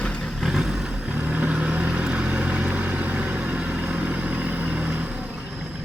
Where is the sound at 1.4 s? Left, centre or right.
Right.